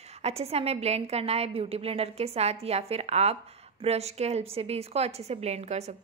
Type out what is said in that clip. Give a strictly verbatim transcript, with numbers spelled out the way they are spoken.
अच्छे से हमें ब्लेंड करना है ब्यूटी ब्लेंडर के साथ, या फिर आप ब्रश के हेल्प से भी इसको अच्छे से ब्लेंड कर सकते।